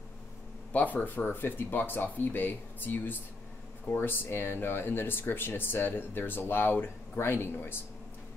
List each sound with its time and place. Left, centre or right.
0.7 s speech: left